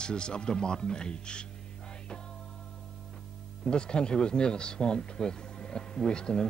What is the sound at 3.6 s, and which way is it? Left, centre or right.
Speech, left.